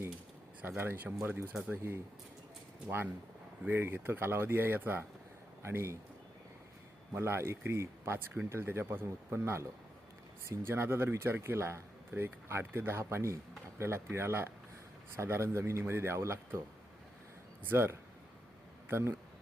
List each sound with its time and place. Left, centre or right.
0.8 s speech: right
7.1 s speech: right
17.7 s a man's voice: right